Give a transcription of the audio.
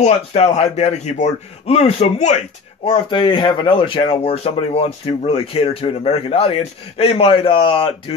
Blunt style hide behind a keyboard, lose some weight. Or if they have another channel where somebody wants to really cater to an American audience, they might do